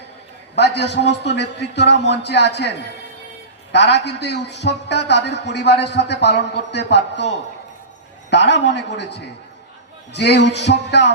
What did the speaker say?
বা যে সমস্ত নেতৃত্বরা মঞ্চে আছেন, তারা কিন্তু এই উৎসবটা তাদের পরিবারের সাথে পালন করতে পারত। তারা মনে করেছে যে এই উৎসবটা।